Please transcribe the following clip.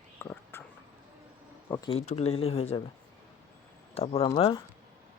Cartoon. ওকে, এইটুকু লিখলেই হয়ে যাবে। তারপর আমরা